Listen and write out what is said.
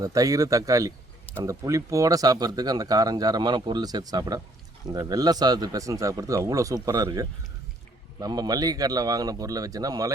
அந்த தயிர் தக்காளி அந்த புளிப்போடு சாப்பிட்றதுக்கு அந்த காரஞ்சாரமான பொருள் சேர்த்து சாப்பிட இந்த வெள்ளை சாதத்து பிசைஞ்சு சாப்பிட்றதுக்கு அவ்வளோ சூப்பராக இருக்குது. நம்ம மல்லிகை கடையில் வாங்கின பொருளை வச்சுன்னா மழை.